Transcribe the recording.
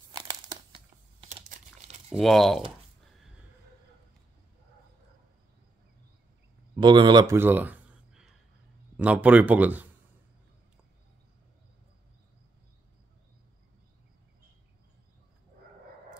Wow. Boga mi lepo izgleda. Na prvi pogled.